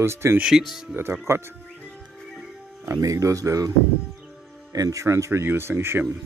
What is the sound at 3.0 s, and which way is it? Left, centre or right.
Speech, right.